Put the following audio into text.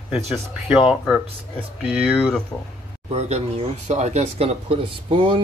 It's just pure herbs. It's beautiful. Bergamot. So I guess gonna put a spoon.